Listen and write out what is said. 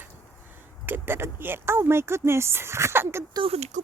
Ganda ng yellow. Oh my goodness. Hanggang tuhod ko.